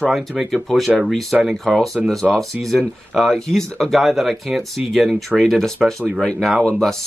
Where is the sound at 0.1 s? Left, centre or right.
Centre.